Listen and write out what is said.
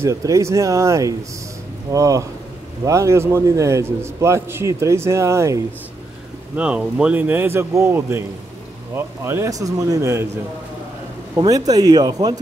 R$3. Ó, várias molinésias. Plati, R$3. Não, Molinésia Golden. Ó, olha essas molinésias. Comenta aí, ó, quanto